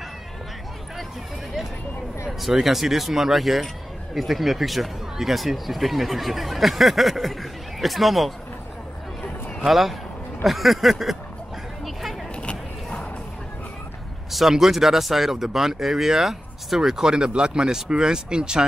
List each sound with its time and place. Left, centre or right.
2.5 s speech: centre
9.7 s speech: centre
11.8 s a sound: centre
12.4 s vehicle: left
14.5 s speech: centre